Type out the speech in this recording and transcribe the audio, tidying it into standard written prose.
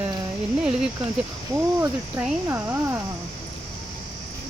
என்ன எழுதியிருக்காங்க? ஓ, அது ட்ரெயினா?